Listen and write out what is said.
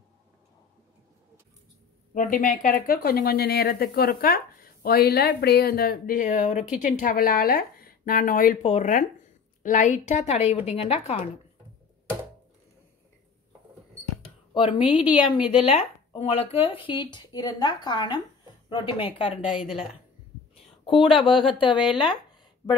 ரொட்டி மேக்கருக்கு கொஞ்சம் கொஞ்சம் நேரத்துக்கு ஒருக்கா ஆயிலை இப்படி இந்த ஒரு கிச்சன் டவலால் நான் ஆயில் போடுறேன். லைட்டாக தடவி விட்டிங்கன்னா காணும். ஒரு மீடியம் இதில் உங்களுக்கு ஹீட் இருந்தால் காணும். ரொட்டி மேக்கர்ன்ற இதில் கூட வேக தேவையில்லை.